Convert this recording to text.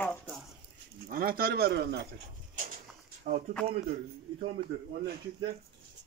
Altta. Anahtarı var oranın artık. Ha, tutomudur, itomudur. Ondan kitle.